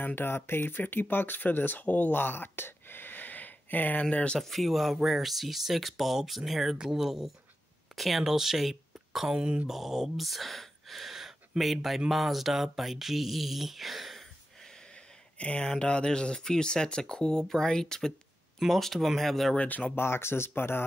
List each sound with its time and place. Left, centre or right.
0.0 s speech: left
2.1 s a sound: left
4.0 s speech: left
4.4 s speech: centre
9.3 s speech: centre
9.7 s speech: centre
15.3 s speech: left; by 19.5 s centre
20.0 s speech: left